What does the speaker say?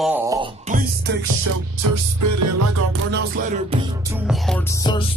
Please take shelter, spit it like I pronounce letter B too hard, sir.